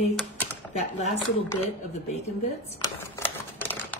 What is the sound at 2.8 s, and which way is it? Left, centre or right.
Typewriter, centre.